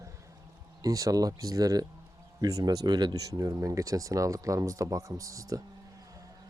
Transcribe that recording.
İnşallah bizleri üzmez, öyle düşünüyorum ben. Geçen sene aldıklarımız da bakımsızdı.